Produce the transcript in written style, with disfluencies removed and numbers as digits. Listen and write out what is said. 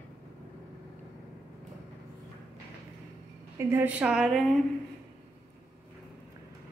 इधर शार है।